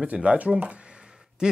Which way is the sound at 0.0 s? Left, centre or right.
Right.